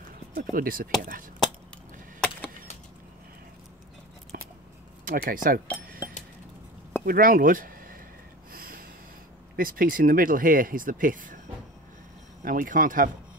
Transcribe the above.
But we'll disappear that. Okay, so with roundwood, this piece in the middle here is the pith, and we can't have